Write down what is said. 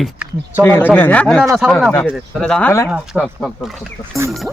চল, চল। না, না, ছাগল না। ঠিক আছে, তাহলে যা, হ্যাঁ? তাহলে চল, চল, চল, চল, চল।